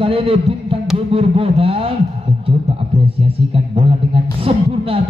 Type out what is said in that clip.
Kali ini Bintang Timur Bodang mencoba apresiasikan bola dengan sempurna.